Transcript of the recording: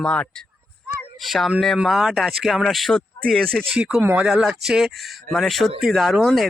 মাঠ, সামনে মাঠ। আজকে আমরা সত্যি এসেছি, খুব মজা লাগছে, মানে সত্যি দারুণ।